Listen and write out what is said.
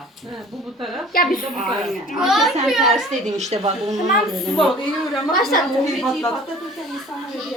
Ha, bu bu taraf. Ya bu da bu taraf. Aynen. Ayşe sen ters dedin işte bak ondan oluyor. Bak iyi öğren bak. Başlat. Patlat. Patlatırken insanlar.